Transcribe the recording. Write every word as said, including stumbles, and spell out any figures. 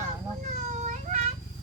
เนาะ